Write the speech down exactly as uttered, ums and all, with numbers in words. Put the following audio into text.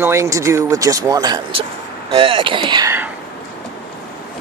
Annoying to do with just one hand. Okay.